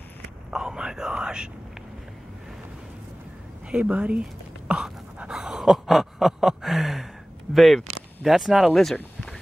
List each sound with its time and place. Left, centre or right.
0.5 s whispering: centre
3.7 s speech: right
4.6 s a sound: centre
7.5 s speech: centre